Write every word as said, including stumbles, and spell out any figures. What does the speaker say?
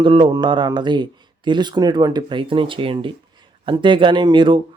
ఉన్నారా అన్నది తెలుసుకునేటువంటి ప్రయత్నం చేయండి. అంతేగాని మీరు.